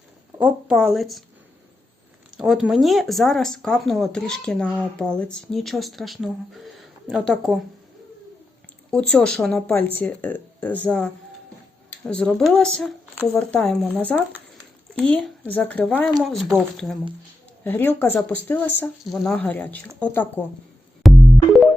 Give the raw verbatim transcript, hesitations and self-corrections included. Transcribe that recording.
Об палець. От мені зараз капнуло трішки на палець, нічого страшного. Отако. Оце, що на пальці за... зробилося, повертаємо назад і закриваємо, збовтуємо. Грілка запустилася, вона гаряча. Отако.